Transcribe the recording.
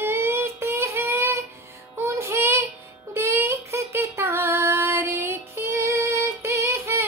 हैं, उन्हें देख के तारे खिलते हैं।